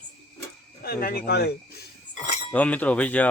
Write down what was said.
નાની કાળી. તો મિત્રો, ભજીયા.